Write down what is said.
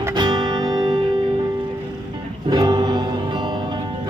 (no speech)